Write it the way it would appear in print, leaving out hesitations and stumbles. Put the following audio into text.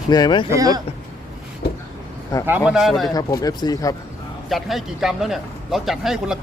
เหนื่อยไหมขับรถ ถามมานาน สวัสดีครับผม FC ครับ จัดให้กี่กรัมแล้วเนี่ย เราจัดให้คนละ